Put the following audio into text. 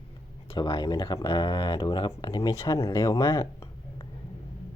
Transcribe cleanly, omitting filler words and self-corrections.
จะไหวไหมนะครับ ดูนะครับแอนิเมชันเร็วมาก